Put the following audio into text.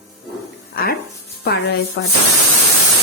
আর পাড়ায় পাড়ায়।